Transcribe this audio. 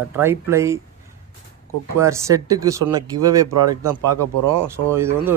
Tri-ply cookware செட்டுக்கு சொன்ன giveaway product தான் பார்க்க போகிறோம். ஸோ இது வந்து